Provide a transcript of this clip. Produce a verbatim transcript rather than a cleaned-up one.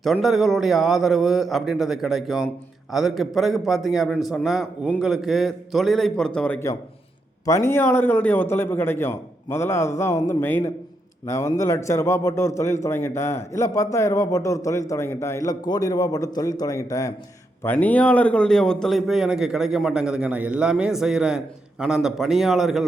தொண்டர்களுடைய ஆதரவு அப்படின்றது கிடைக்கும். அதற்கு பிறகு பார்த்தீங்க அப்படின்னு சொன்னால் உங்களுக்கு தொழிலை பொறுத்த வரைக்கும் பணியாளர்களுடைய ஒத்துழைப்பு கிடைக்கும். முதல்ல அதுதான் வந்து மெயின். நான் வந்து லட்ச ரூபா போட்டு ஒரு தொழில் தொடங்கிட்டேன், இல்லை பத்தாயிரம் ரூபா போட்டு ஒரு தொழில் தொடங்கிட்டேன், இல்லை கோடி ரூபா போட்டு தொழில் தொடங்கிட்டேன், பணியாளர்களுடைய ஒத்துழைப்பே எனக்கு கிடைக்க மாட்டேங்குதுங்க. நான் எல்லாமே செய்கிறேன், ஆனால் அந்த பணியாளர்கள்.